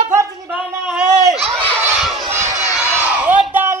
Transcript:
फर्ज निभाना है। वोट डाल।